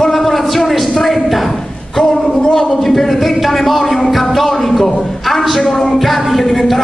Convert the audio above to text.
Collaborazione stretta con un uomo di benedetta memoria, un cattolico, Angelo Roncalli, che diventerà